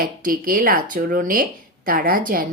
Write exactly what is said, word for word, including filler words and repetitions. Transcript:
Practical আচরণে তারা যেন।